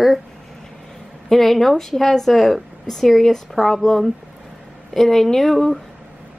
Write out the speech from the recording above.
And I know she has a serious problem, and I knew.